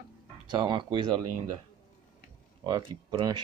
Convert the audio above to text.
Tá uma coisa linda. Olha que prancha.